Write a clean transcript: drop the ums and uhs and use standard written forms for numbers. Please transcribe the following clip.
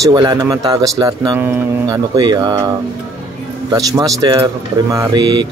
Kasi wala naman tagas lahat ng ano ko eh, clutch master, primary.